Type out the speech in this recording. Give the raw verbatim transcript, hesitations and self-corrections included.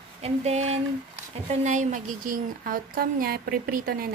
And then, ito na yung magiging outcome niya. Priprito na.